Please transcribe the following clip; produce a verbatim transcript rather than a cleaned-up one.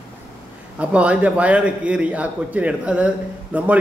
അപ്പോൾ അതിന്റെ വയറ് കീറി ആ കൊച്ചിനെ എടുത്ത്, അത് നമ്മൾ.